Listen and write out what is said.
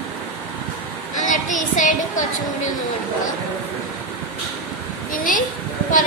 എന്നിട്ട് ഈ സൈഡ് കുറച്ചും കൂടി ഒന്ന് കൊടുക്കുക. ഇനി.